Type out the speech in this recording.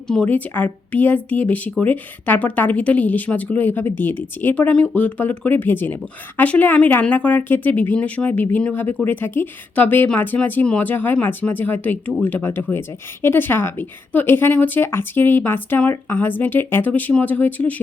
মরিচ আর পেঁয়াজ দিয়ে বেশি করে, তারপর তার ভিতরে ইলিশ মাছগুলো এভাবে দিয়ে দিচ্ছি। এরপর আমি উলট পালট করে ভেজে নেব। আসলে আমি রান্না করার ক্ষেত্রে বিভিন্ন সময় বিভিন্নভাবে করে থাকি, তবে মাঝে মাঝে মজা হয়, মাঝে মাঝে হয়তো একটু উল্টাপাল্টা হয়ে যায়, এটা স্বাভাবিক। তো এখানে হচ্ছে আজকের এই মাছটা আমার হাজব্যান্ডের এত বেশি মজা হয়েছিল, সে